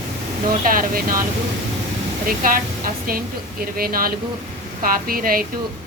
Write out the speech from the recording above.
164, record assistant 24, copy right.